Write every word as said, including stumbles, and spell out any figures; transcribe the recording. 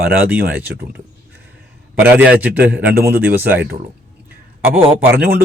പരാതിയും അയച്ചിട്ടുണ്ട്. പരാതി അയച്ചിട്ട് രണ്ട് മൂന്ന് ദിവസമായിട്ടുള്ളൂ. അപ്പോൾ പറഞ്ഞുകൊണ്ട്.